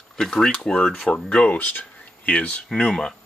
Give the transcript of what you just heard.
The Greek word for ghost is pneuma.